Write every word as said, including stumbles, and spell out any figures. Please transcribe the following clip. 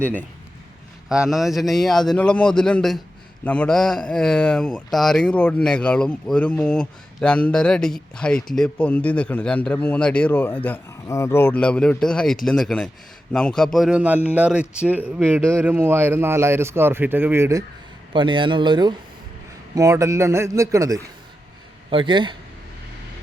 കാരണം എന്താ വെച്ചിട്ടുണ്ടെങ്കിൽ അതിനുള്ള മുതലുണ്ട്. നമ്മുടെ ടാറിങ് റോഡിനേക്കാളും ഒരു മൂ രണ്ടര അടി ഹൈറ്റിൽ പൊന്തി നിൽക്കണ്. രണ്ടര മൂന്നടി റോ ഇത് റോഡ് ലെവൽ വിട്ട് ഹൈറ്റിൽ നിൽക്കണേ. നമുക്കപ്പോൾ ഒരു നല്ല റിച്ച് വീട്, ഒരു മൂവായിരം നാലായിരം സ്ക്വയർ ഫീറ്റൊക്കെ വീട് പണിയാനുള്ളൊരു മോഡലിലാണ് ഇത് നിൽക്കണത്. ഓക്കെ.